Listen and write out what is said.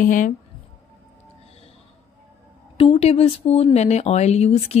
हैं। 2 टेबलस्पून मैंने oil use किया।